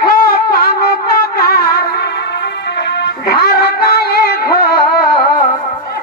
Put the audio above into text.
পানু কাকার ঘর গায়ে ঘর।